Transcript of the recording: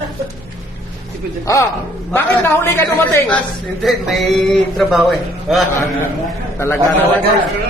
Ah, bakit nahuli ka dumating? Hindi, may trabaho eh. Talaga. Talaga.